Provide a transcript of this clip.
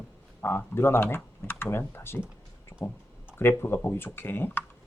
아, 늘어나네. 네, 그러면 다시 조금 그래프가 보기 좋게.